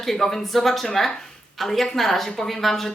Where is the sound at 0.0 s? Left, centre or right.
Centre.